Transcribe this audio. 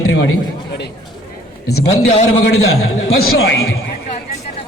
Entry ಮಾಡಿ. ಪಂದ್ಯ ಆರಂಭಗೊಂಡಿದೆ. First raid.